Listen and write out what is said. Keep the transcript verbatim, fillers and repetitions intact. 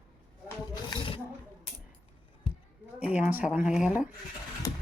এই আমার সাবান হয়ে গেল।